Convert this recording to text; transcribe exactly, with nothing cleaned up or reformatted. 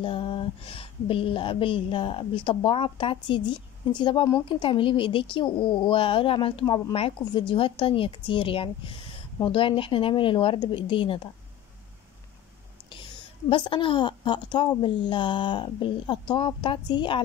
بال بال بالطباعة بتاعتي دي. انتي طبعا ممكن تعمليه بايديكي، وأنا عملته معاكم في فيديوهات تانية كتير، يعني موضوع ان إحنا نعمل الورد بايدينا ده. بس أنا هقطعه بال بالقطاعة بتاعتي.